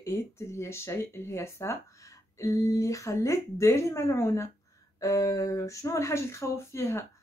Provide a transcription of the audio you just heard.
It اللي هي الشيء، اللي هي ça، اللي خلات داري ملعونة. شنو الحاجة اللي تخوف فيها؟